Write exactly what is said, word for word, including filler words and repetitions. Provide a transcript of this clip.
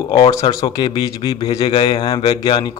और सरसों के बीज भी भेजे गए हैं। वैज्ञानिकों।